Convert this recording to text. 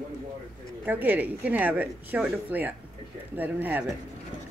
Go get it. You can have it. Show it to Flint. Let him have it.